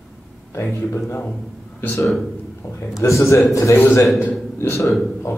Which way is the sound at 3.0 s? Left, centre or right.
Left.